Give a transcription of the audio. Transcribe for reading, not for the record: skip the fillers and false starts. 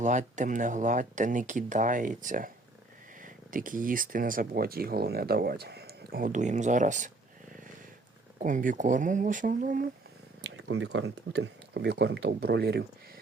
Гладьте, не гладьте, не кидається. Тільки їсти не забувайте, їй головне давати. Годуємо зараз комбікормом в основному. Комбікорм пути, комбікорм та у бройлерів.